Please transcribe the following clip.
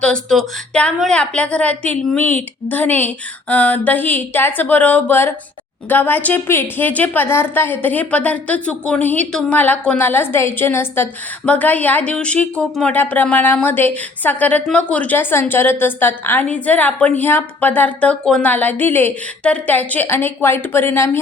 असतो. त्यामुळे आपल्या घरातील मीठ, धने, दही, त्याचबरोबर गव्हाचे पीठ हे जे पदार्थ आहेत तर हे पदार्थ चुकूनही तुम्हाला कोणालाच द्यायचे नसतात. बघा, या दिवशी खूप मोठ्या प्रमाणामध्ये सकारात्मक ऊर्जा संचारत असतात आणि जर आपण ह्या पदार्थ कोणाला दिले तर त्याचे अनेक वाईट परिणाम.